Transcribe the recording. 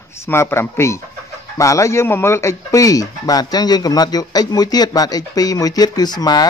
ស្មើ7។ បាទឥឡូវយើងមកមើល x2 បាទអញ្ចឹងយើងកំណត់យក x មួយទៀតបាទ x2 មួយទៀតគឺស្មើ